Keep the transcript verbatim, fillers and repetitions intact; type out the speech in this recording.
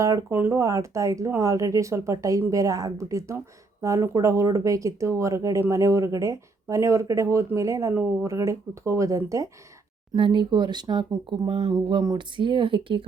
ಆಡಿಕೊಂಡು ಆಡ್ತಾಯಿದ್ಲು. ಆಲ್ರೆಡಿ ಸ್ವಲ್ಪ ಟೈಮ್ ಬೇರೆ ಆಗಿಬಿಟ್ಟಿತ್ತು. ನಾನು ಕೂಡ ಹೊರಡಬೇಕಿತ್ತು ಹೊರಗಡೆ, ಮನೆ ಹೊರಗಡೆ. ಮನೆ ಹೊರಗಡೆ ಹೋದ್ಮೇಲೆ ನಾನು ಹೊರಗಡೆ ಕೂತ್ಕೋಬೋದಂತೆ. ನನಗೂ ಅರಿಶಿನ ಕುಂಕುಮ ಹೂವು ಮುಡಿಸಿ ಅಕ್ಕಿ.